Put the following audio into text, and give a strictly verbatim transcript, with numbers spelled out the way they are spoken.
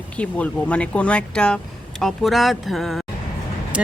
কি বলবো, মানে কোনো একটা অপরাধ।